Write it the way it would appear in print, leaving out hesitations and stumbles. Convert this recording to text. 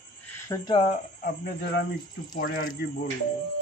সেটা আপনাদের আমি একটু পরে আর কি বলবো।